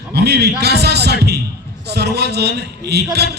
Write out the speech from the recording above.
आम्ही विकासासाठी सर्वजण एकत्र.